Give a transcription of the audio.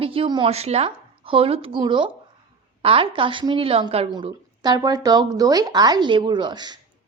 Barbecue মশলা, হলুদ গুঁড়ো আর কাশ্মীরি লঙ্কার গুঁড়ো, তারপরে টক দই আর লেবুর রস।